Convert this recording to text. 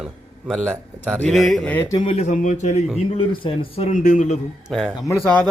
നല്ല ചാർജിങ്. ഇതിൽ ഏറ്റവും വലിയ സംഭവിച്ചാൽ ഇതിന്റെ ഉള്ളൊരു സെൻസർ ഉണ്ട് എന്നുള്ളതും നമ്മൾ സാധാ.